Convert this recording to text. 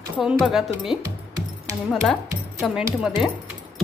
खाऊन बघा तुम्ही आणि मला कमेंटमध्ये.